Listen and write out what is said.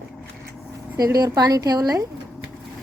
शेगडीवर पाणी ठेवलंय.